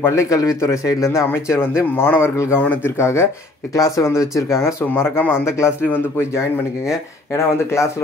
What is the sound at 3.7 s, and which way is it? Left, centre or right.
A man's voice, left.